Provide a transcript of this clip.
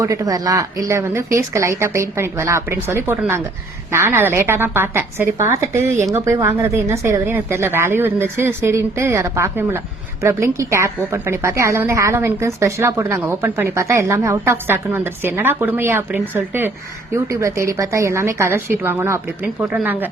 போட்டுட்டு வரலாம், இல்ல வந்து ஃபேஸ்க்கு லைட்டா பெயிண்ட் பண்ணிட்டு வரலாம் அப்படின்னு சொல்லி போட்டிருந்தாங்க. நான் அதை லேட்டா தான் பார்த்தேன். சரி பார்த்துட்டு எங்க போய் வாங்குறது என்ன செய்யறதுன்னு எனக்கு தெரியல. வேலையும் இருந்துச்சு, சரின்ட்டு அதை பார்க்கவே முடியல. அப்புறம் Blinkit app open பண்ணி பார்த்தேன். அதுல வந்து ஹாலோவீனுக்கு ஸ்பெஷலா போட்டிருந்தாங்க. ஓப்பன் பண்ணி பார்த்தா எல்லாமே அவுட் ஆஃப் ஸ்டாக்னு வந்துருச்சு. என்னடா கொடுமையா அப்படின்னு சொல்லிட்டு யூடியூப்ல தேடி பார்த்தா எல்லாமே கலர் ஷீட் வாங்கணும் அப்படி இப்படின்னு போட்டிருந்தாங்க.